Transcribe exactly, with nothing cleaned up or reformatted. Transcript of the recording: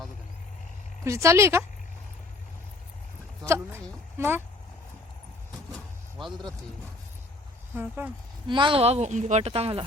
म्हणजे चालू आहे का? चालू नाही. मग? वाजत राहते. हा का? माग वा वाटत आम्हाला.